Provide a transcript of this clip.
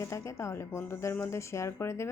থাকে তাহলে বন্ধুদের মধ্যে শেয়ার করে দেবেন।